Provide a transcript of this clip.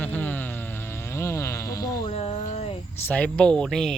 โบโบเลย ไซโบนี่